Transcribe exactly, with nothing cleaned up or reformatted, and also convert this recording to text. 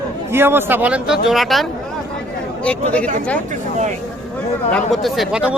কি অবস্থা বলেন তো জোড়াটার? একটু দেখি চাচা, দাম করতেছে কত?